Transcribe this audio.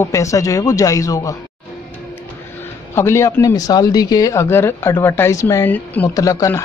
पैसा जो है वो जायज़ होगा। अगली आपने मिसाल दी कि अगर एडवर्टाइज़मेंट मुतलकन।